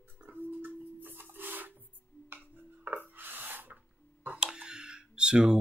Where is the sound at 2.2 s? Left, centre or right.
Right.